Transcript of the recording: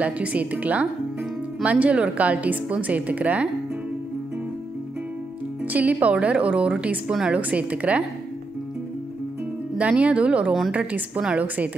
எல்லாத்தையும் சேர்த்துக்கலாம். மஞ்சள் ஒரு 1/4 டீஸ்பூன் சேர்த்துக்கிறேன். சில்லி பவுடர் ஒரு 1 டீஸ்பூன் அளவுக்கு சேர்த்துக்கிறேன். தனியாதூள் ஒரு 1.5 டீஸ்பூன் அளவுக்கு சேர்த்துக்கிறேன்.